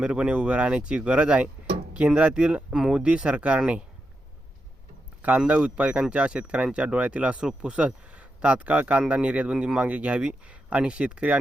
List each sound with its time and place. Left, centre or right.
0.0 s speech: centre
5.5 s speech: right